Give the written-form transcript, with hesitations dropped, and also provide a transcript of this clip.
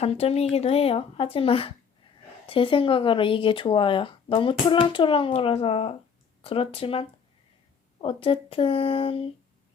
단점이기도 해요. 하지만 제 생각으로 이게 좋아요. 너무 촐랑촐랑거려서 그렇지만 어쨌든.